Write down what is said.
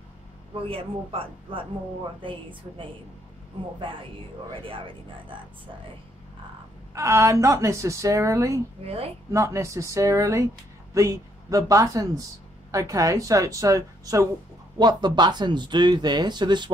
Well, yeah, more, but like more of these would mean more value already. I already know that. So, Not necessarily. Really? Not necessarily. The buttons. Okay, so what the buttons do there. So this